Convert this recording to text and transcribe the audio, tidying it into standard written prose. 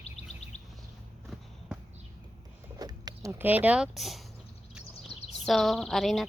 Okay, dogs. So, ari na.